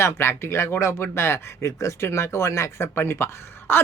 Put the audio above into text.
ப்ராக்டிக்கலாக கூட ரிக்வஸ்ட்டுனாக்கா ஒன்று அக்செப்ட் பண்ணிப்பான்.